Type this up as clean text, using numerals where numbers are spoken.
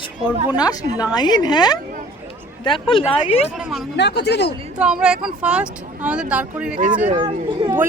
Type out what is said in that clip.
সর্বনাশ লাইন, হ্যাঁ দেখো লাইন। তো আমরা এখন ফার্স্ট আমাদের দাঁড় করিয়ে রেখেছে।